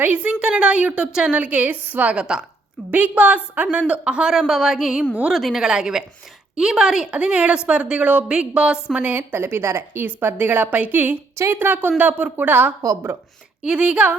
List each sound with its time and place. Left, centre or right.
0.0 s a woman's voice: right
2.0 s a sound: centre
2.9 s a woman's voice: right
4.4 s a sound: centre
5.3 s a woman's voice: centre
5.6 s a sound: centre
7.1 s a woman's voice: right
9.0 s a woman's voice: right
10.1 s a woman's voice: right
13.6 s a woman's voice: right